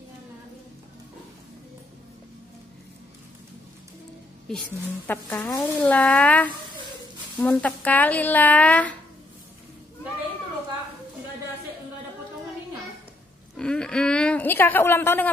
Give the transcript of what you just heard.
Ih, mantap kali lah. Mantap kali lah. Nggak ada itu loh, Kak. Nggak ada potongan ini. Ini kakak ulang tahun dengan